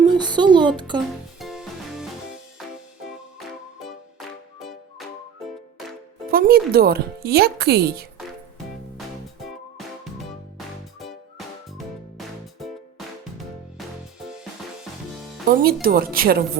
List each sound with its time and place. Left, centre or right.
0.0 s speech: centre
1.4 s music: centre
6.3 s speech: right
9.4 s music: centre
15.6 s speech: right